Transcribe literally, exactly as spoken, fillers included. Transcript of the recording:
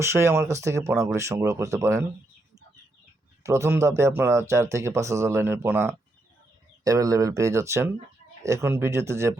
অবশ্যই আমার কাছ থেকে পোনাগুলি সংগ্রহ করতে পারেন। প্রথম ধাপে আপনারা চার থেকে পাঁচ হাজার লাইনের পোনা অ্যাভেলেবেল পেয়ে যাচ্ছেন। এখন ভিডিওতে যে।